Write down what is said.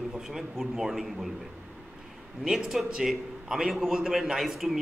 সবসময় good morning বলবে। Next হচ্ছে আমি ওকে বলতে পারি নাইস টু।